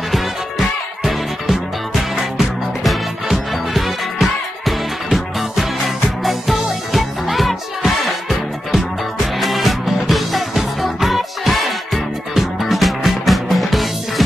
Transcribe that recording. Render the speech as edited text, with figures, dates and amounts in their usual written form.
Let's go and get some action. Beat that disco action.